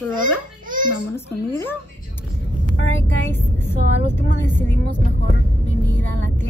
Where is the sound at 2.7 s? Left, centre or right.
Left.